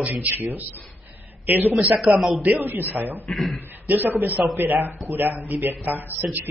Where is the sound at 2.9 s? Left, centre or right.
Right.